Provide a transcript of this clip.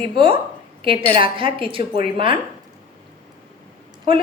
দিব কেটে রাখা কিছু পরিমাণ হলুদ।